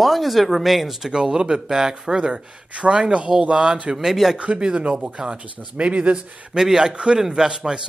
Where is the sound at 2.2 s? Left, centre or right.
Right.